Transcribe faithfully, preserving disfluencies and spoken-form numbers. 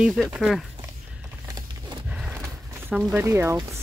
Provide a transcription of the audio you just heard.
Leave it for somebody else.